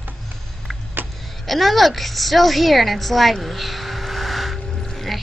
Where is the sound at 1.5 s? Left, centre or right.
Centre.